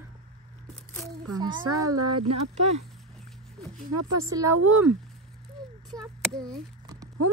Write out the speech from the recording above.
Pang salad na apa? Napa sa lawom?